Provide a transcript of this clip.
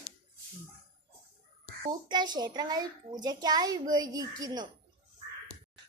പൂക്കൾ ക്ഷേത്രങ്ങളിൽ പൂജയ്ക്കായി ഉപയോഗിക്കുന്നു.